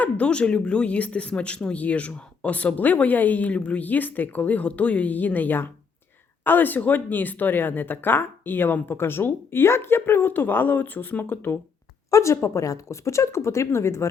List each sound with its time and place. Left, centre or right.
0.0 s speech: centre
12.1 s speech: left